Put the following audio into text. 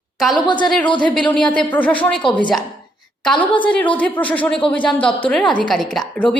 কালোবাজারের রোধে বিলোনিয়াতে প্রশাসনিক অভিযান। কালোবাজারি রোধে প্রশাসনিক অভিযান দপ্তরের আধিকারিকরা।